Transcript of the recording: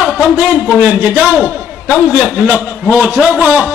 Thông tin của huyện Diễn Châu trong việc lập hồ sơ khoa học.